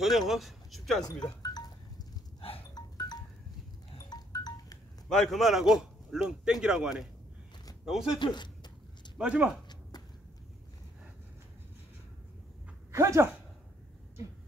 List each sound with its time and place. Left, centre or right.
0.0 s speech: centre
1.0 s a sound: left
2.7 s wind chime: left
5.1 s a man's voice: centre
8.2 s a sound: left
9.2 s speech: centre
12.9 s speech: right